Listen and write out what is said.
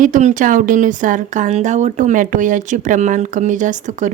तुमच्या आवडीनुसार कांदा व टोमॅटो याचे प्रमाण कमी जास्त करू.